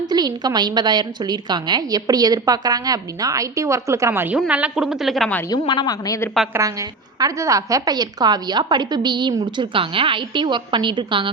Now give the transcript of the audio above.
Monthly income 50,000 சொல்லியிருக்காங்க. எப்படி எதிர்பார்க்குறாங்க அப்படின்னா ஐடி ஒர்க்கில் இருக்கிற மாதிரியும் நல்ல குடும்பத்தில் இருக்கிற மாதிரியும் மணமகனை எதிர்பார்க்குறாங்க. அடுத்ததாக பெயர் காவியா, படிப்பு பிஇ முடிச்சிருக்காங்க. ஐடி ஒர்க் பண்ணிட்டு இருக்காங்க.